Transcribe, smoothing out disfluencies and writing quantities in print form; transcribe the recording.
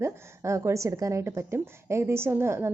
കുഴച്ചെടുക്കാനായിട്ട് പറ്റും. ഏകദേശം ഒന്ന്.